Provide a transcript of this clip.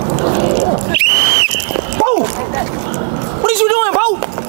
Bo! What is you doing, Bo?